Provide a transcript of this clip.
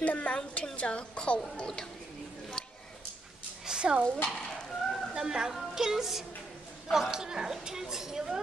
The mountains are cold. So, the mountains, Rocky Mountains here.